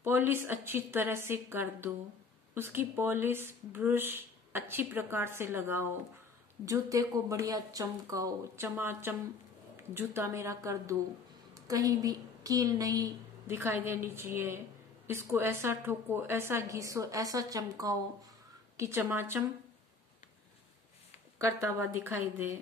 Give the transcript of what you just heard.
Polish अच्छी तरह से कर दो, उसकी पॉलिश ब्रश अच्छी प्रकार से लगाओ, जूते को बढ़िया चमकाओ, चमाचम जूता मेरा कर दो, कहीं भी कील नहीं दिखाई देनी चाहिए। इसको ऐसा ठोको, ऐसा घिसो, ऐसा चमकाओ कि चमाचम करता हुआ दिखाई दे।